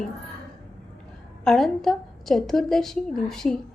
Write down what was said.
अनंत चतुर्दशी दिवशी.